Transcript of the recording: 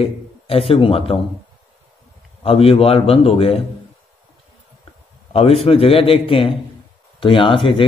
ऐसे घुमाता हूँ। अब ये वाल्व बंद हो गया है। अब इसमें जगह देखते हैं तो यहाँ से जगह।